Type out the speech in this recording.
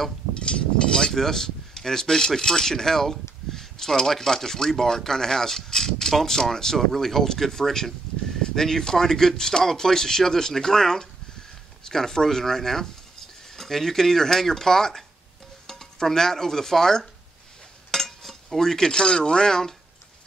Like this, and it's basically friction held. That's what I like about this rebar. It kind of has bumps on it, so it really holds good friction. Then you find a good solid place to shove this in the ground. It's kind of frozen right now. And you can either hang your pot from that over the fire, or you can turn it around.